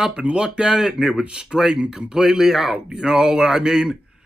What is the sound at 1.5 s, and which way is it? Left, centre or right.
Speech, right.